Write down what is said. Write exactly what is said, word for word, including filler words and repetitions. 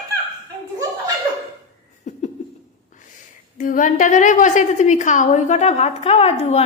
দু ঘন্টা ধরে বসে তো তুমি খাও, ওই কটা ভাত খাও আর দু ঘন্টা।